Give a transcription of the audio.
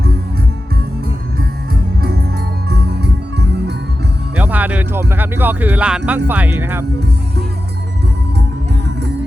เดี๋ยวพาเดินชมนะครับ นี่ก็คือลานบั้งไฟนะครับ